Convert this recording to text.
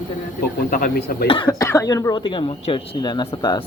Pupunta kami sa Bayabasan. Ayun bro, tingnan mo, church nila nasa taas.